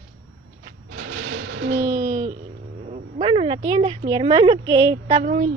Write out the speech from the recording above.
Bueno, la tienda, mi hermano que está muy